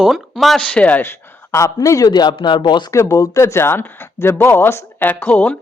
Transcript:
মাস শেষ, আপনি যদি আপনার বসকে বলতে চান যে বস, এখন